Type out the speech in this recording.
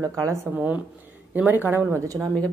கலசமோ இந்த மாதிரி கனவுல வந்துச்சுன்னா மிக.